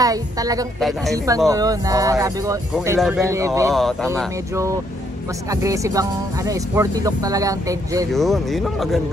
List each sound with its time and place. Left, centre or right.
0.0 s speech: centre
0.7 s speech: centre
1.1 s speech: centre
3.7 s speech: centre
5.5 s speech: centre
8.1 s speech: centre